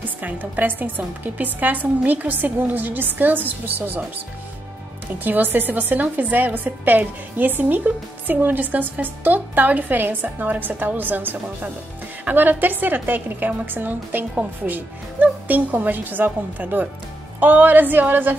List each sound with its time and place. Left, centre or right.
0.2 s a woman's voice: right
5.2 s a woman's voice: right